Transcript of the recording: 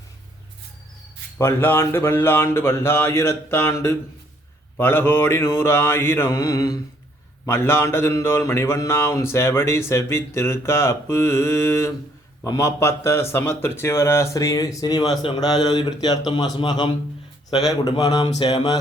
பல்லாண்டு பல்லாண்டு பல்லாயிரத்தாண்டு பல கோடி நூறாயிரம் மல்லாண்டதுந்தோல் மணிவண்ணா உன் சேவடி செவ்வி திருக்காப்பு. மம்மா பார்த்த சமத்திருச்சிவர ஸ்ரீ சீனிவாச வெங்கடாஜலபதி பிரித்தியார்த்தம் அஸ்மாகம் சக குடும்பானாம் சேம.